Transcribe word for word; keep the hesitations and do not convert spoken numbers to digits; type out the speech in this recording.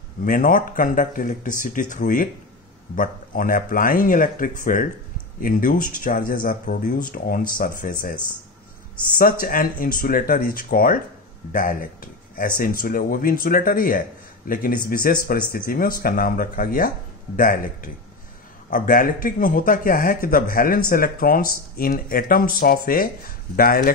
may not conduct electricity through it, but on applying electric field, induced charges are produced on surfaces. Such an insulator is called dielectric. ऐसे insulator, वो भी insulator ही है, लेकिन इस विशेष परिस्थिति में उसका नाम रखा गया डायइलेक्ट्रिक। अब डायइलेक्ट्रिक में होता क्या है कि the valence electrons in atoms of a dielectric.